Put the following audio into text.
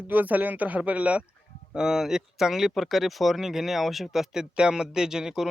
दिवस झाल्यानंतर हरभऱ्याला एक चांगली प्रकारे फवारणी घेणे आवश्यक असते. त्यामध्ये जेणेकरून.